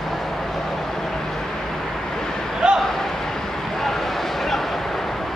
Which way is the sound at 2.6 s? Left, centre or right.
Right.